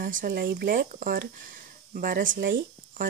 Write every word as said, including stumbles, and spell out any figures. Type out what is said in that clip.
सिलाई ब्लैक और बारह सिलाई। और।